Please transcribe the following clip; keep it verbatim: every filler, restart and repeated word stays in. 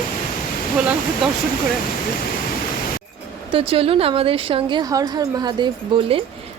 ভোলানাথের দর্শন করে আসবে। তো চলুন আমাদের সঙ্গে হর হর মহাদেব বলে।